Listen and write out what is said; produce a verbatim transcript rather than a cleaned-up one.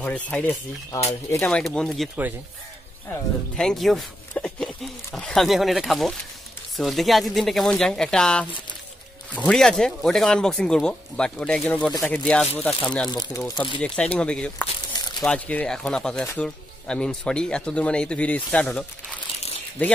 ঘরের সাইডে এসেছি, আর এটা আমার একটা বন্ধু গিফট করেছে, thank you. আমি এখন এটা খাবো। সো দেখি আজকের দিনটা কেমন যায়। একটা ঘড়ি আছে, ওটাকে আনবক্সিং করবো, বাট ওটা একজনের বটে, তাকে দিয়ে আসবো, তার সামনে আনবক্সিং করবো, সব কিছু এক্সাইটিং হবে কিছু। তো আজকে এখন আপাতত এত দূর, I mean sorry এত দূর মানে এই তো ভিডিও স্টার্ট হলো। দেখি।